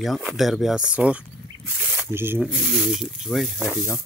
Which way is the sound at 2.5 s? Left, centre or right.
Centre.